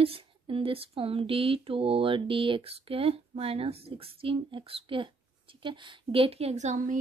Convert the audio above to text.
In this form d2 over dx square minus 16x square, ठीक है। Gate के exam में।